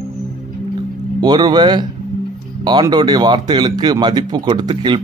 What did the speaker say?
ஒருவர் ஆண்டோடைய வார்த்தைகளுக்கு மதிப்பு கொடுத்து.